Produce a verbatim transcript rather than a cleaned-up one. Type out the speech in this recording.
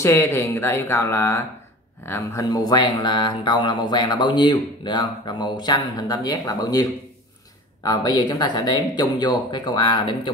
C thì người ta yêu cầu là à, hình màu vàng là hình tròn là màu vàng là bao nhiêu, được không? Rồi màu xanh hình tam giác là bao nhiêu. Rồi bây giờ chúng ta sẽ đếm chung vô cái câu A là đếm chung.